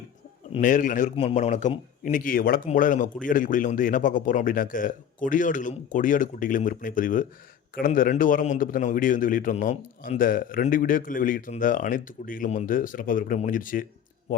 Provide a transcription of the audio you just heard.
நேயர்கள் அனைவருக்கும் அன்பான வணக்கம். இன்றைக்கி வழக்கம் போல் நம்ம கொடியாடுகள் குடியில் வந்து என்ன பார்க்க போகிறோம் அப்படின்னாக்க, கொடியாடுகளும் கொடியாடு குட்டிகளும் விற்பனை பதிவு. கடந்த 2 வாரம் வந்து பார்த்தீங்கன்னா நம்ம வீடியோ வந்து வெளியிட்டிருந்தோம். அந்த 2 வீடியோக்களில் வெளியிட்டிருந்த அனைத்து குட்டிகளும் வந்து சிறப்பாக விற்பனை முடிஞ்சிருச்சு.